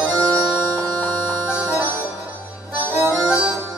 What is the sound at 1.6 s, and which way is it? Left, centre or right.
Music, right.